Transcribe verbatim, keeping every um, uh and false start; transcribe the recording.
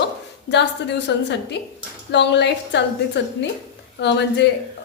जास्त दिवसांसाठी long life चालते चटणी, म्हणजे.